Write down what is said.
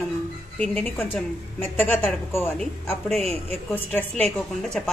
పిండిని కొంచెం మెత్తగా తడుపుకోవాలి, అప్పుడే ఎక్కువ స్ట్రెస్ లేకోకుండా చపాతీ.